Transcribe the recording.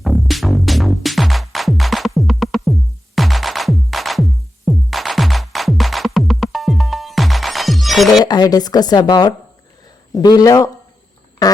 Today I discuss about below.